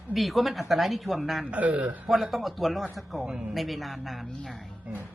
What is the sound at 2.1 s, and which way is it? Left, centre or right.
A woman's voice, centre.